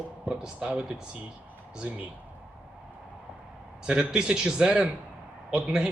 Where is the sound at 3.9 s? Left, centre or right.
Centre.